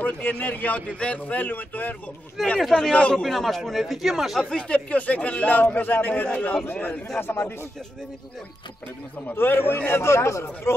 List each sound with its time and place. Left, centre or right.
0.0 s a man's voice: left
2.4 s speech: centre
2.7 s a man's voice: centre
3.2 s speech: centre
4.4 s a man's voice: centre; by 7.5 s left
9.3 s speech: left